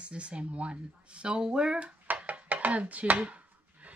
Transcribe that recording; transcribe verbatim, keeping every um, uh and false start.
It's the same one. So we have to.